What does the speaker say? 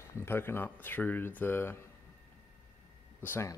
And poking up through the sand.